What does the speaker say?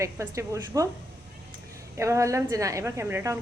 ব্রেকফাস্টে বসবো। এবার ভাবলাম যে না, এবার ক্যামেরাটা অন।